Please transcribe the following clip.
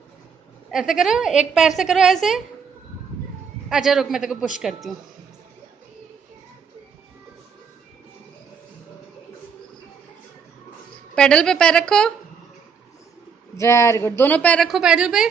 ऐसे करो, एक पैर से करो ऐसे। अच्छा रुक, मैं तेरे को पुश करती हूँ। पैडल पे पैर रखो, वेरी गुड। दोनों पैर रखो पैडल पे।